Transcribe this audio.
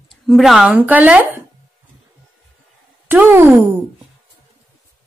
Brown color 2.